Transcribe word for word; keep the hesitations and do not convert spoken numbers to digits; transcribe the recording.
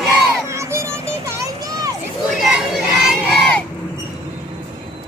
आधी रोटी खाएंगे, स्कूल जरूर जाएंगे।